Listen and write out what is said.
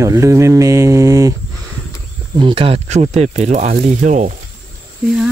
Lư mê mê cả chú tê phải lo ali hết rồi.